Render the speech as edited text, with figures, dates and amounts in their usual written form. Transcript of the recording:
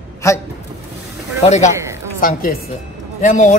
はい、これが3ケース。いやもう。